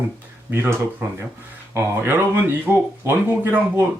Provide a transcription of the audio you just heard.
밀어서 불었네요. 여러분 이 곡 원곡이랑 뭐.